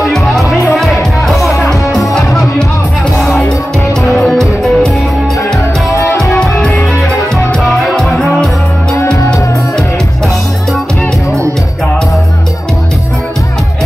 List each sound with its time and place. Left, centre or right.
0.0 s music: centre
4.3 s music: centre
5.9 s music: left
7.6 s music: centre
7.9 s music: centre